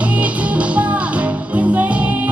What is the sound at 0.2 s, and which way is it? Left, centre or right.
Music, centre.